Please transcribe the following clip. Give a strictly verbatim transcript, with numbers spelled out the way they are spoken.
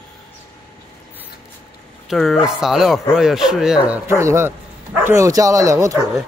这是撒料盒也试验了，这你看，这又加了两个腿儿。